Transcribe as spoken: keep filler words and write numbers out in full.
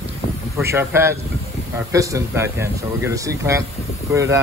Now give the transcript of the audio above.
And push our pads, our pistons back in. So we'll get a C-clamp, put it on.